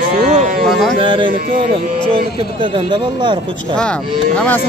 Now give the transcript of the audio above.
Shu nariniki, uchovniki bittadan-da bolalar qo'chqor. Ha, hammasi.